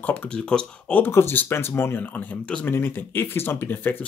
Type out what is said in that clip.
Cup games, because all because you spent money on him doesn't mean anything. If he's not been effective.